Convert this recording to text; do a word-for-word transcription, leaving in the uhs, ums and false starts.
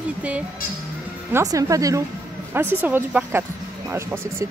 Non, c'est même pas des lots. Ah si, ils sont vendus par quatre. Ouais, je pensais que c'était.